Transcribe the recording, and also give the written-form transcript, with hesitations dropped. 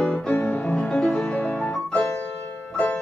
(no speech)